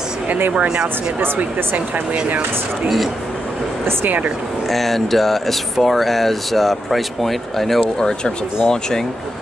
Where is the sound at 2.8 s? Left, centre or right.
Centre.